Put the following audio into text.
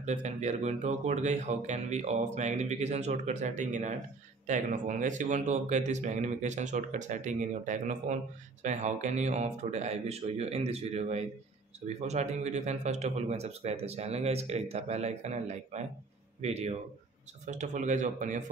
And we are going to talk about guys how can we off magnification shortcut setting in our Tecno phone. Guys, you want to off get this magnification shortcut setting in your Tecno phone, so how can you off today I will show you in this video guys. So before starting video, friend, first of all go and subscribe the channel guys, click the bell icon and like my video. So first of all guys, open your